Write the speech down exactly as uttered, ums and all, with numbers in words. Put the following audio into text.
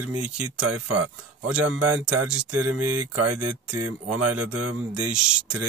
yirmi iki tayfa. Hocam ben tercihlerimi kaydettim, onayladım, değiştire.